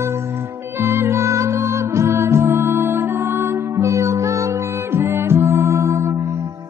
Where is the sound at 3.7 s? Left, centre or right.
Right.